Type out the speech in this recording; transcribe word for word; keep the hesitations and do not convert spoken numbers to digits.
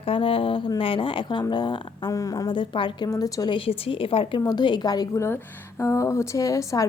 নেয় না। এখন আমরা আমাদের পার্কের মধ্যে চলে এসেছি। এই পার্কের মধ্যে এই গাড়িগুলো হচ্ছে।